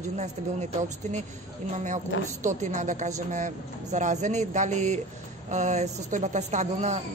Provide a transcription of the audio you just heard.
Најстабилните општини имаме околу стотина, да кажеме, заразени. Дали состојбата е стабилна?